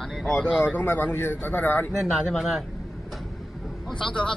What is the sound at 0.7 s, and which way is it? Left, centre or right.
Speech, left.